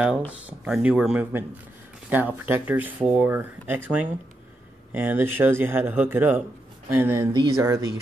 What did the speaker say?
Our newer movement dial protectors for Xwing, and this shows you how to hook it up. And then these are the